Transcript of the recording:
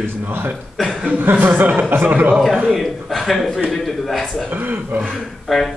It's not. I don't know. Caffeine. I'm pretty addicted to that. So. Oh. All right.